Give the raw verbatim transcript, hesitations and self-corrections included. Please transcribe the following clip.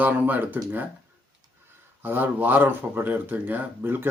உதாரணமாக எடுத்துங்க. அதாவது வாரன் பஃபெட் எடுத்துங்க, பில்.